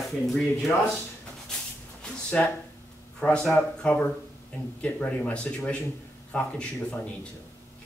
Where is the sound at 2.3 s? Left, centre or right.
Centre.